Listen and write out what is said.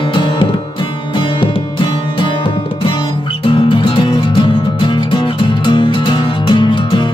(no speech)